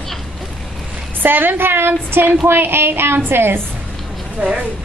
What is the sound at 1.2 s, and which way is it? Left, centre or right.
A woman's voice, right.